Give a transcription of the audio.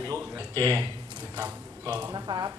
แจ้งนะครับก็ นะครับ